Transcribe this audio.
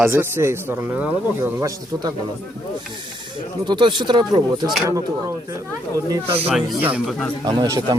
З цієї сторони, але Бог його, бачите, тут так воно. Ну то все треба пробувати, експериментувати. Одні так, другі. А ну ще там.